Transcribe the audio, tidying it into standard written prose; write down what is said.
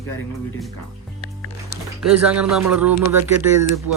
കാര്യങ്ങൾ വീഡിയോയിൽ കാണാം. ഗൈസ്, അങ്ങനെ നമ്മൾ റൂം വെക്കേറ്റ് ചെയ്തിട്ട് പോവാൻ.